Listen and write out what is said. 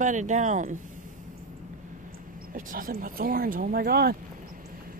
Bedded down. It's nothing but thorns. Oh my god.